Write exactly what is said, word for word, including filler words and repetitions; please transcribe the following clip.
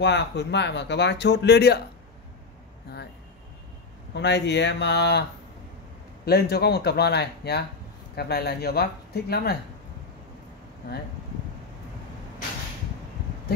Qua khuyến mại mà các bác chốt lia địa. Đấy. Hôm nay thì em uh, lên cho các một cặp loa này nhá. Cặp này là nhiều bác thích lắm này. Đấy. Thích.